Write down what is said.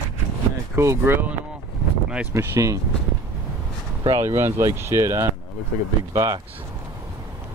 That cool grill and all. Nice machine. Probably runs like shit. I don't know. Looks like a big box.